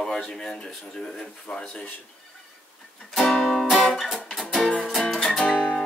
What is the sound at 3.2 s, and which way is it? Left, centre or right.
Music, centre.